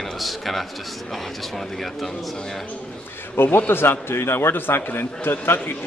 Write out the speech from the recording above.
And it was kind of just, oh, I just wanted to get it done. So yeah. Well, what does that do now? Where does that get in?